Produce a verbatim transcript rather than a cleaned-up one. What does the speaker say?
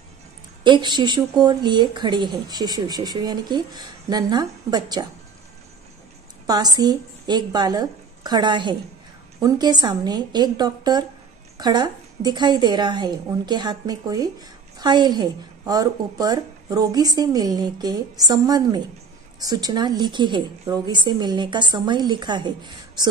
एक शिशु को लिए खड़ी है। शिशु शिशु यानी कि नन्हा बच्चा। पास ही एक बालक खड़ा है। उनके सामने एक डॉक्टर खड़ा दिखाई दे रहा है। उनके हाथ में कोई फाइल है और ऊपर रोगी से मिलने के संबंध में सूचना लिखी है। रोगी से मिलने का समय लिखा है।